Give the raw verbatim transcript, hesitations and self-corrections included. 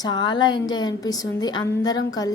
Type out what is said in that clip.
చాలా ఎంజాయ్ అనిపిస్తుంది. అందరం కలిసి.